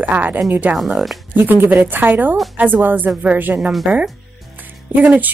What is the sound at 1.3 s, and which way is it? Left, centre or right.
Speech, right.